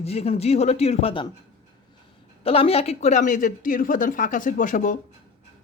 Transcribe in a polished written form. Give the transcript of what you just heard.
জি, এখানে জি হলো টি এর উপাদান। তাহলে আমি এক এক করে আমি এই যে টি এর উপাদান ফাঁকা সেট বসাবো।